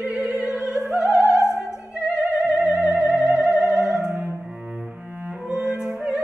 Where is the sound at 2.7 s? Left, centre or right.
Centre.